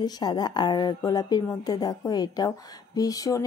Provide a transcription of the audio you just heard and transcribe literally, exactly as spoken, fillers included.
সাদা আর গোলাপির মধ্যে দেখো এটাও ভীষণ।